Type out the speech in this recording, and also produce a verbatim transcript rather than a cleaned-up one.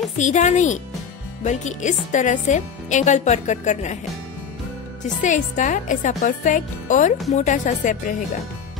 सीधा नहीं बल्कि इस तरह से एंगल पर कट करना है, जिससे इसका ऐसा परफेक्ट और मोटा सा शेप रहेगा।